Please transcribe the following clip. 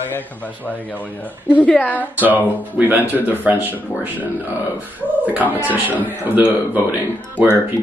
I got a confessional, I didn't get one yet. Yeah. So we've entered the friendship portion of the competition, of the voting, where people